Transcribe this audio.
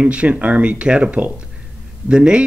Ancient Army Catapult. The